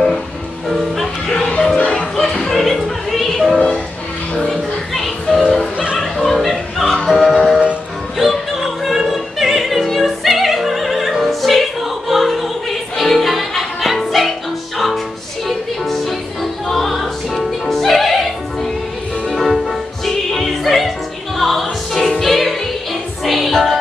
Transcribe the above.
Have you met my good friend Marie? The craziest girl on the block. You'll know her the minute you see her. She's the one who is in an advanced state of shock. She thinks she's in love, she thinks she's sane. She isn't in love, she's nearly insane.